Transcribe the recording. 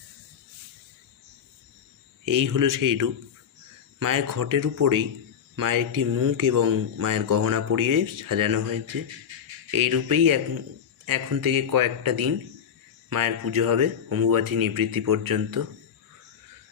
এই হলো সেই রূপ। মায়ের ঘটের উপরেই মায়ের একটি মুখ এবং মায়ের গহনা পরিয়ে সাজানো হয়েছে। এই রূপেই এখন থেকে কয়েকটা দিন মায়ের পুজো হবে অম্বুবাচী নিবৃত্তি পর্যন্ত।